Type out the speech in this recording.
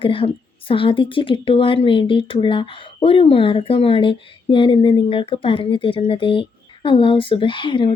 ആഗ്രഹം സാധിച്ചു കിട്ടുവാൻ വേണ്ടിയിട്ടുള്ള ഒരു മാർഗമാണ് ഞാൻ ഇന്ന് നിങ്ങൾക്ക് പറഞ്ഞു തരുന്നത്. അള്ളാഹു സുബ്ഹാനഹു.